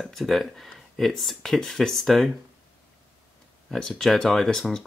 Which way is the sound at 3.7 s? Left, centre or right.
Centre.